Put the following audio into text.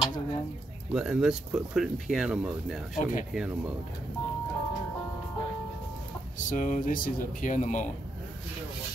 Another one. And let's put it in piano mode now. Show me piano mode. So this is a piano mode.